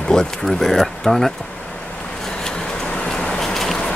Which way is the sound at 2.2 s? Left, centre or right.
Centre.